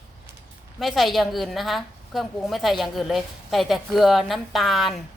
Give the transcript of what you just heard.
ไม่ใส่อย่างอื่นนะคะ เครื่องปรุงไม่ใส่อย่างอื่นเลย ใส่แต่เกลือน้ำตาล